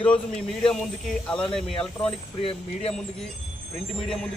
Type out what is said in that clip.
ఈరోజు మీ మీడియా ముందుకి, అలానే మీ ఎలక్ట్రానిక్ మీడియా ముందుకి, ప్రింట్ మీడియా ముందుకి.